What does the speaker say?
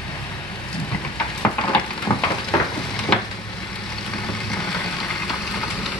(no speech)